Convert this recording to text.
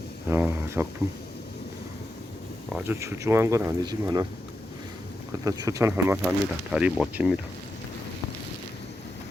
야, 작품 아주 출중한 건 아니지만은 그래도 추천할 만합니다. 다리 멋집니다.